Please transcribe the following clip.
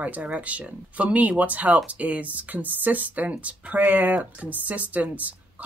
Right direction. For me, what's helped is consistent prayer, consistent